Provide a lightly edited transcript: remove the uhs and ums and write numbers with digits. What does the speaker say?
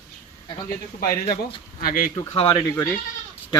এখন যেহেতু একটু বাইরে যাব, আগে একটু খাবার রেডি করি।